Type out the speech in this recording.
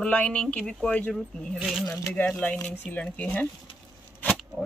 Lining की भी कोई जरूरत नहीं है इनमें, बगैर लाइनिंग सिलण के हैं। और